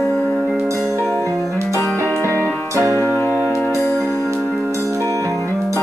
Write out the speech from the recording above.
(no speech)